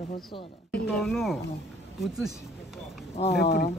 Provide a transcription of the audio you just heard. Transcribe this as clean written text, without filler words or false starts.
时候做的。本当の写し。哦。